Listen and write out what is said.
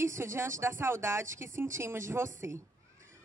Diante da saudade que sentimos de você.